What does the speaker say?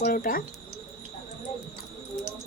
পরোটা।